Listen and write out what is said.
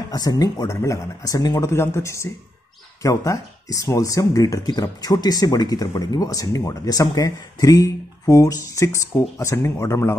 Ascending order में लगाना है। असेंडिंग ऑर्डर तो जानते हो अच्छे से क्या होता है, स्मॉल से हम ग्रेटर की तरफ, छोटे से बड़े की तरफ बढ़ेंगे, वो असेंडिंग ऑर्डर। जैसे हम कहें 3 4 6 को असेंडिंग ऑर्डर में लगाओ।